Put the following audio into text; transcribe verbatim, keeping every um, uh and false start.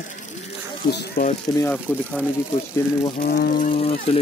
उस पार से नहीं आपको दिखाने की कोशिश की मैंने, वहाँ से।